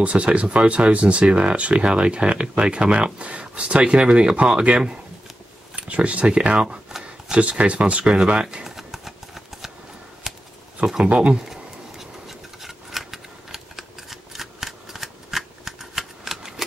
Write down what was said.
Also take some photos and see they actually how they come out. I've taken everything apart again. So actually take it out, just in case of unscrewing the back, top and bottom.